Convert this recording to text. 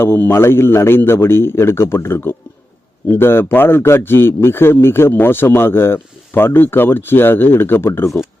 மழையில் நனைந்தபடி எடுக்கப்பட்டிருக்கும். இந்த பாடல் காட்சி மிக மிக மோசமாக படு கவர்ச்சியாக எடுக்கப்பட்டிருக்கும்.